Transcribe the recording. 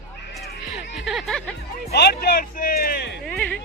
और जोर से।